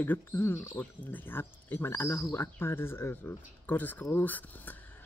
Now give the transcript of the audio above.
Ägypten und naja, ich meine, Allahu Akbar, Gott ist groß.